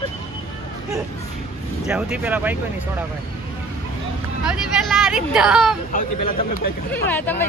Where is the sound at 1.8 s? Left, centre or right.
Centre.